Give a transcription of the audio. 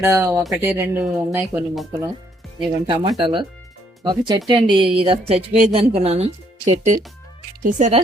ఒకటి రెండు ఉన్నాయి కొన్ని మొక్కలు. ఇదిగోండి టమాటాలు. ఒక చెట్టు అండి, ఇది అసలు చచ్చిపోయింది అనుకున్నాను చెట్టు, చూసారా?